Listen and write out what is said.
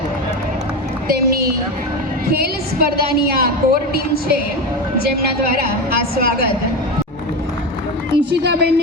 તેમની ખેલ સ્પર્ધાની આ કોર ટીમ છે, જેમના દ્વારા આ સ્વાગત. ઈશિતાબેનને.